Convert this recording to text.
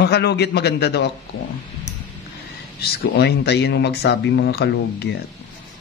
Mga kalugit, maganda daw ako. Diyos ko, oy, hintayin mo magsabi, mga kalugit.